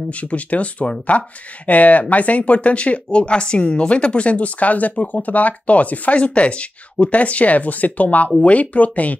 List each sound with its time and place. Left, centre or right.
0.1 s speech: left